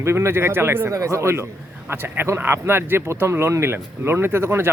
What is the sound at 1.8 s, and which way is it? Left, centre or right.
A man's voice, right.